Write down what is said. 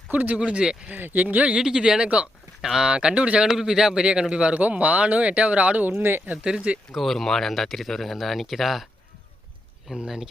குடிச்சு குடிச்சு எங்கேயோ இடிக்குது எனக்கும். நான் கண்டுபிடிச்ச கண்டுபிடிப்பு இதான் பெரிய கண்டுபிடிப்பாக இருக்கும். மானும் எட்டாவது ஆடும் ஒன்று அது தெரிஞ்சு. இங்கே ஒரு மாடு அந்த தெரியுது வருங்க. அந்த நிற்கிதா, இந்த.